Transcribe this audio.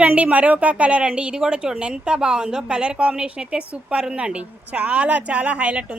అండి మరొక కలర్ అండి. ఇది కూడా చూడండి ఎంత బాగుందో. కలర్ కాంబినేషన్ అయితే సూపర్ ఉందండి. చాలా చాలా హైలైట్ ఉంది.